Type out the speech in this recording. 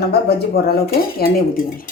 நம்ம பஜ்ஜி போடுற அளவுக்கு எண்ணெயை ஊற்றிக்கணும்.